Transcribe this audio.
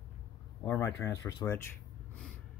Or my transfer switch.